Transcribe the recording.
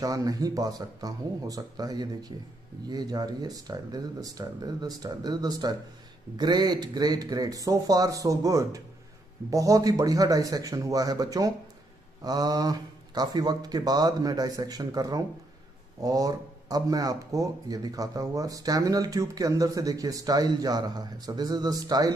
नहीं पा सकता हूं, हो सकता है ये देखिए ये जा रही है style, this is the style, this is the style, this is the style. Great great great, so far so good. बहुत ही बढ़िया डाइसेक्शन हुआ है बच्चों। काफ़ी वक्त के बाद मैं डाइसेक्शन कर रहा हूं और अब मैं आपको ये दिखाता हुआ स्टेमिनल ट्यूब के अंदर से देखिए स्टाइल जा रहा है। So this is the style.